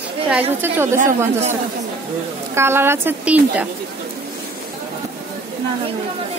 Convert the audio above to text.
Price হচ্ছে 1450 টাকা। Colour আছে তিনটা।